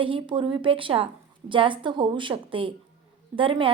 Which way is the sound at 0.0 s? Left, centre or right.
Centre.